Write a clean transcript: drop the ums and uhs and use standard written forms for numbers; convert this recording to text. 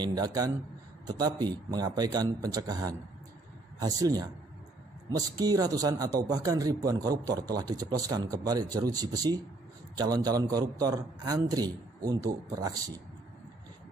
Penindakan, tetapi mengabaikan pencegahan. Hasilnya, meski ratusan atau bahkan ribuan koruptor telah dijebloskan ke balik jeruji besi, calon-calon koruptor antri untuk beraksi.